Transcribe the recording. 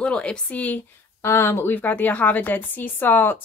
Little Ipsy. We've got the Ahava Dead Sea Salt.